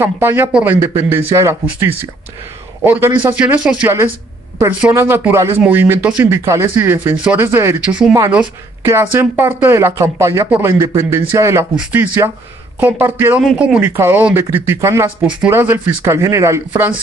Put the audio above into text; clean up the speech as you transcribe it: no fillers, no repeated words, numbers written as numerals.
Campaña por la Independencia de la Justicia. Organizaciones sociales, personas naturales, movimientos sindicales y defensores de derechos humanos que hacen parte de la campaña por la independencia de la justicia compartieron un comunicado donde critican las posturas del fiscal general Francisco.